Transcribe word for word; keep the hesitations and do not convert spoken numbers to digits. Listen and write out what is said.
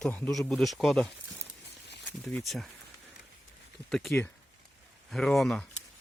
То дуже буде шкода. Дивіться, тут такі грона.